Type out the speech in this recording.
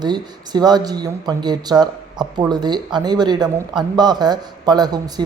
சிவாஜியும் பங்கேற்றார். அப்பொழுது அனைவரிடமும் அன்பாக பழகும்.